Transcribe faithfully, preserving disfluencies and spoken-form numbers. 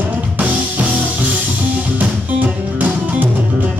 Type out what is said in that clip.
(no speech)